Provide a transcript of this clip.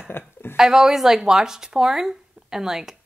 I've always like watched porn and like